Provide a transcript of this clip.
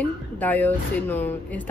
Dayè, se non.